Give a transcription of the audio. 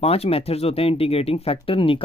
5 methods होते हैं integrating factor.